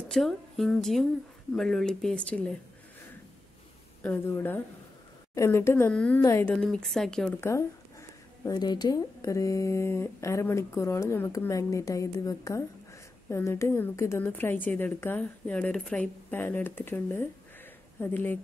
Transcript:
കുറച്ച് ഇഞ്ചിയും വെള്ളുള്ളി പേസ്റ്റില്ലേ അതുകൂടാ. എന്നിട്ട് നന്നായി ഇതൊന്ന് മിക്സാക്കി കൊടുക്കുക. അതിനായിട്ട് ഒരു അരമണിക്കൂറോളം നമുക്ക് മാഗ്നേറ്റായി ഇത് വെക്കാം. എന്നിട്ട് നമുക്കിതൊന്ന് ഫ്രൈ ചെയ്തെടുക്കാം. ഞാനിവിടെ ഒരു ഫ്രൈ പാൻ എടുത്തിട്ടുണ്ട്. അതിലേക്ക്.